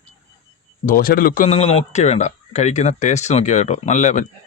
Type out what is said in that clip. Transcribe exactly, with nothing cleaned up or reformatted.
ദോശയുടെ ലുക്ക് നിങ്ങൾ നോക്കിയേ വേണ്ട, കഴിക്കുന്ന ടേസ്റ്റ് നോക്കിയാൽ കേട്ടോ. നല്ല.